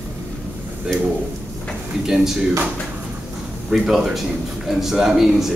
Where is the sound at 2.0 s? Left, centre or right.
Centre.